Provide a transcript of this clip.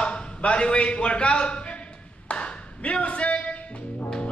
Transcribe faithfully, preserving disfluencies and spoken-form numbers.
Body weight workout. Music!